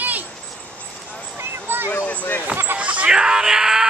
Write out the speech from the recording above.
Shut up!